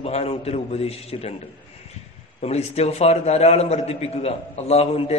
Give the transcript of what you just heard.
സുബ്ഹാനഹു വ തആല ഉപദേശിച്ചിട്ടുണ്ട്. നമ്മൾ ഇസ്തിഗ്ഫാർ ധാരാളം വർദ്ധിപ്പിക്കുക, അള്ളാഹുവിന്റെ.